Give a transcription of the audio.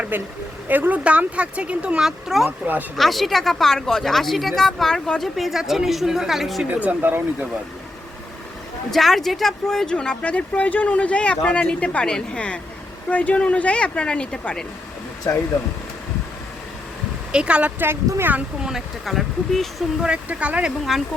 পারবেন। এগুলোর দাম থাকছে কিন্তু মাত্র মাত্র 80 টাকা। 80 টাকা পার গজ। যারা 80 টাকা পার গজে পেয়ে যাচ্ছেন এই সুন্দর কালেকশনগুলো। চান তারাও নিতে পারবে। যার যেটা প্রয়োজন, আপনাদের প্রয়োজন অনুযায়ী আপনারা নিতে পারেন। হ্যাঁ, প্রয়োজন অনুযায়ী আপনারা নিতে পারেন। আপনার চাহিদা মতো। এই কালারটা একদমই আনকমন একটা কালার, খুবই সুন্দর একটা কালার এবং আনকমন।